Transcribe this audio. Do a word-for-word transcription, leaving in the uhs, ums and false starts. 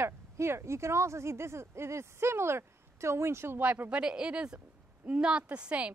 Here, you can also see this is, it is similar to a windshield wiper, but it, it is not the same.